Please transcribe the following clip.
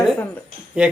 രസമുണ്ട്.